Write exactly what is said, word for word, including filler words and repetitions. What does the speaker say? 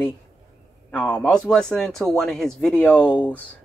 Um, I was listening to one of his videos.